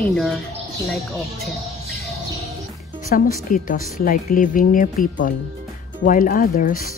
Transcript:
Like object. Some mosquitoes like living near people, while others